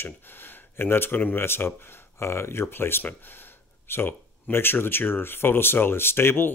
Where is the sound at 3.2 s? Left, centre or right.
Left.